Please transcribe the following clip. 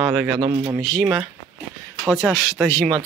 Ale wiadomo, mamy zimę. Chociaż ta zima.